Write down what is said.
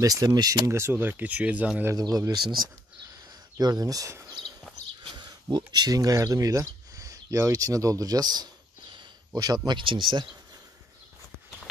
Beslenme şırıngası olarak geçiyor. Eczanelerde bulabilirsiniz. Gördüğünüz bu şırınga yardımıyla yağı içine dolduracağız. Boşaltmak için ise.